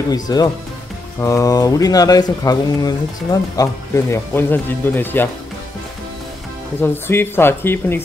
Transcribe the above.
있어요. 우리나라에서 가공을 했지만, 아, 그러네요. 원산지 인도네시아. 그래서 수입사 케이프닉스.